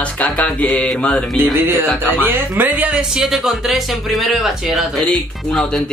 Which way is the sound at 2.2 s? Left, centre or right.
Right.